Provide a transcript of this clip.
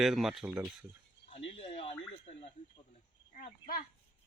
ఏది మార్చాలో తెలుసు. ఆ నీళ్ళు ఇస్తాను, నాకు నిలిచిపోతున్నాయి. అబ్బా.